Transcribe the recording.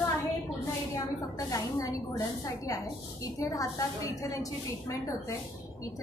आहे पूर्ण एरिया आम्ही फक्त गायीं आणि घोड्यांसाठी आहे. इथे राहतात ते इथे त्यांची ट्रीटमेंट होते इथे.